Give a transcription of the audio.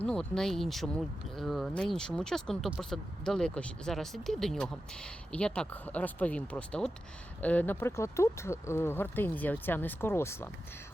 Ну, от на іншому участку, ну то просто далеко зараз йти до нього. Я так розповім просто. От, наприклад, тут гортензія оця низькоросла.